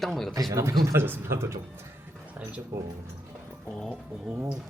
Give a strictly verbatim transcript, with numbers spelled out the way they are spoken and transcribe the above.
딱 보니까 다시 연합 빠졌습니다. 나도 좀 살찌고. 어, 오.